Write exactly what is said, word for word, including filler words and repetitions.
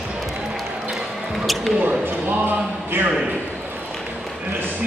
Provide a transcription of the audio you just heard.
Number four, Jawan Gary. And a